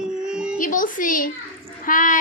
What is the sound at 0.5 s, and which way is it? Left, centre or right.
Speech, left.